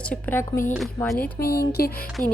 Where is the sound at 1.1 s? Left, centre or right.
Left.